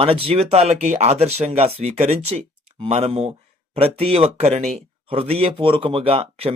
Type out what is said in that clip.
మన జీవితాలకి ఆదర్శంగా స్వీకరించి మనము ప్రతి ఒక్కరిని హృదయపూర్వకముగా.